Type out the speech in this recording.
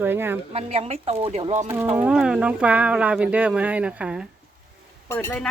วยงาม มันยังไม่โตเดี๋ยวรอมัน โอ้ โตก่อน น้องฟ้าเอาลาเวนเดอร์มาให้นะคะ เปิดเลยนะ